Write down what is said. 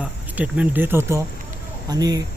Statement देत होतो आणि.